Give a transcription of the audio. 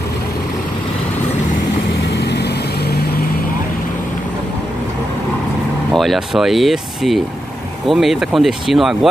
Olha só esse Cometa com destino a